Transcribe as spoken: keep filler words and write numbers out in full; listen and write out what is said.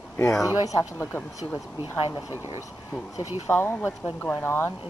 Yeah. But you always have to look up and see what's behind the figures. Hmm. So if you follow what's been going on,